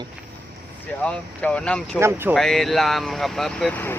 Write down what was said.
สิเอาเจ้านำโชค นำโชค ไปลามครับเอาไปผูก